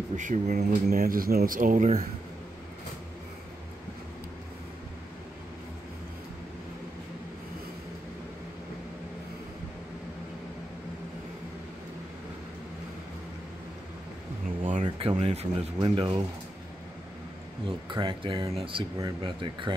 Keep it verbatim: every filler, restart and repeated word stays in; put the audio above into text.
For sure what I'm looking at, just know it's older. The water coming in from this window. A little crack there, not super worried about that crack.